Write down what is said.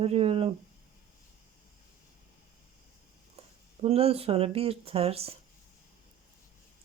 Örüyorum. Bundan sonra bir ters.